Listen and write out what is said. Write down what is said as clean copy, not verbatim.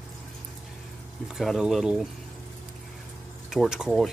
We've got a little torch coral.